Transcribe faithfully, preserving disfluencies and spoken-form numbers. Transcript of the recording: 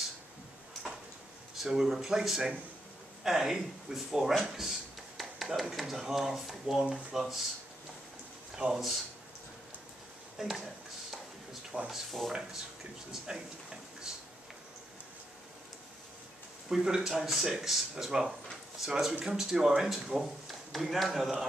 So we're replacing a with four x. That becomes a half one plus cos eight x, because twice four x gives us eight x. We've got it times six as well. So as we come to do our integral, we now know that our